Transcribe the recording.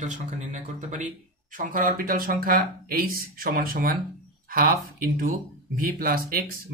সংখ্যা নির্ণয় করতে পারি। সংখ্যার অরবিটাল সংখ্যা এইচ সমান সমান half into V plus x.